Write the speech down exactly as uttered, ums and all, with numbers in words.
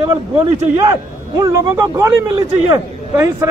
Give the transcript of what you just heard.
केवल गोली चाहिए, उन लोगों को गोली मिलनी चाहिए। कहीं।